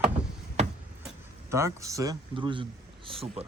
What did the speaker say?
Так, все, друзі, супер.